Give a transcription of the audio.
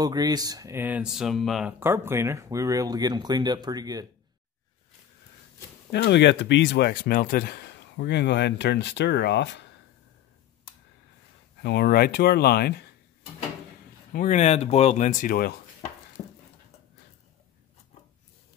Grease and some carb cleaner, we were able to get them cleaned up pretty good. Now we got the beeswax melted. We're going to go ahead and turn the stirrer off. And we're right to our line. And we're going to add the boiled linseed oil.